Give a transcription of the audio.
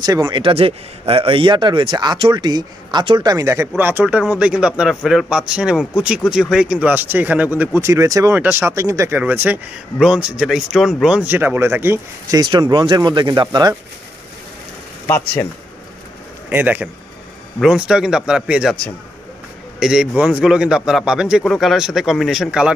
এবং এটা যে ইয়াটা রয়েছে আঁচলটা আমি দেখাই, পুরো আঁচলটার মধ্যে কিন্তু আপনারা ফেরেল পাচ্ছেন এবং কুচি কুচি হয়ে কিন্তু আসছে। এখানেও কিন্তু কুচি রয়েছে এবং এটার সাথে কিন্তু একটা রয়েছে ব্রোঞ্জ, যেটা স্টোন ব্রোঞ্জ যেটা বলে থাকি, সেই স্টোন ব্রোঞ্জের মধ্যে কিন্তু আপনারা পাচ্ছেন। এই দেখেন ব্রোঞ্জটাও কিন্তু আপনারা পেয়ে যাচ্ছেন। এই যে এই ব্রোঞ্জগুলো কিন্তু আপনারা পাবেন যে কোনো কালারের সাথে কম্বিনেশন কালার।